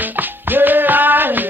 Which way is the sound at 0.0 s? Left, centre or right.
Right.